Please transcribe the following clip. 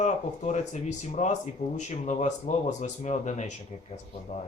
Повториться 8 разів і получимо нове слово з 8 одиничок, яке складається.